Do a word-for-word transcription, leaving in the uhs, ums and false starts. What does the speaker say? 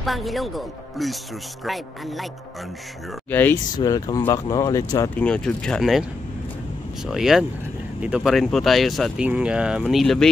Pang Hilonggo. Please subscribe and like and share. Guys, welcome back no ulit sa ating YouTube channel. So ayan, dito pa rin po tayo sa ating uh, Manila Bay.